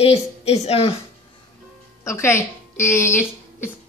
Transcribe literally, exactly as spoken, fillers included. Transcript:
It's, it's, um, okay, it's, it's.